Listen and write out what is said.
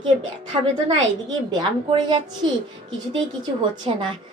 ব্যথা বেদনা, এদিকে ব্যায়াম করে যাচ্ছি, কিছুতেই কিছু হচ্ছে না।